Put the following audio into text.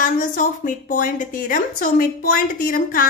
Converse of mid point theorem. So mid point theorem.